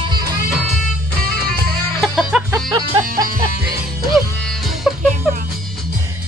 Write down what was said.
Camera.